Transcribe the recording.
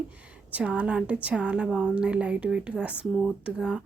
చాలా అంటే చాలా బాగున్నాయి, లైట్ వెయిట్గా, స్మూత్గా.